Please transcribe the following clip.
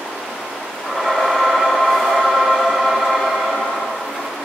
(no speech)